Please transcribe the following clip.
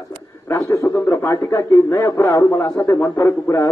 राष्ट्रिय स्वतन्त्र पार्टीका केही नयाँ कुराहरू मलाई असाध्यै मन परेको कुराहरू।